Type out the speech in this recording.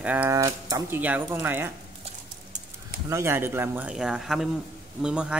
Tổng chiều dài của con này á, nó dài được là 20 12.